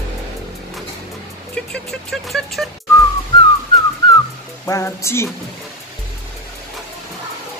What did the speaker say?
Cut, cut, cut, cut, cut, cut. Baci.